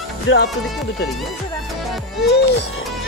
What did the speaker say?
इधर आपको देखिए उधर चली गई।